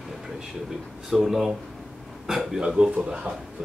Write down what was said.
And pressure a bit. So now we are go for the heart.